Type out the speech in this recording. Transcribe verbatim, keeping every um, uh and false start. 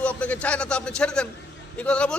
আপনাকে চায় না, তো আপনি ছেড়ে দেন, এই কথাটা।